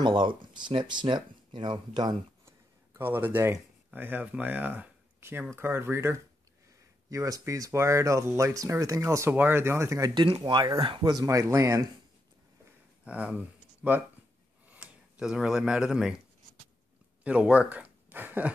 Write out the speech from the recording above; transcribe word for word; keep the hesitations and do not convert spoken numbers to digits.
Out. Snip, snip, you know, done. Call it a day. I have my uh, camera card reader. U S B's wired, all the lights and everything else are wired. The only thing I didn't wire was my LAN. Um, but it doesn't really matter to me. It'll work.